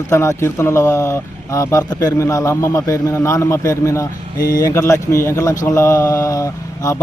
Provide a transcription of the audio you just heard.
కీర్తనల భర్త పేరు మీద, వాళ్ళ అమ్మమ్మ పేరు మీద, నానమ్మ పేరు మీద, ఈ వెంకటలక్ష్మి వాళ్ళ.